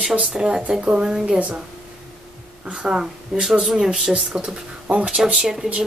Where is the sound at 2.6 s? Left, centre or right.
Centre.